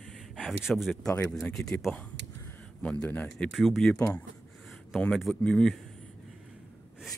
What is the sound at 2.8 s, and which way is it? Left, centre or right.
Speech, centre.